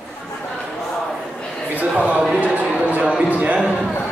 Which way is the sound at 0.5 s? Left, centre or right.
Centre.